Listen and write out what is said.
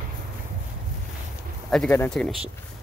I just got done taking a shit.